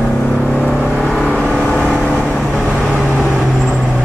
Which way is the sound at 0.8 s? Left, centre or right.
Centre.